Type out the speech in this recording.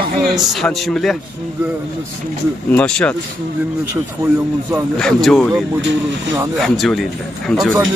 Ṣṣeḥḥa-nnec mliḥ? Nnacaṭ. الحمد لله. الحمد لله. الحمد لله.